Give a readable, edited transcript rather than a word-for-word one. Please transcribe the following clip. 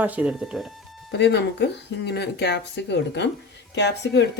Wash ചെയ്തെടുത്തിട്ട് വരാം. അപ്പോൾ ഇത് നമുക്ക് ഇങ്ങനെ ക്യാപ്സിക്കം എടുക്കാം. ക്യാപ്സിക്കം എടുത്ത്.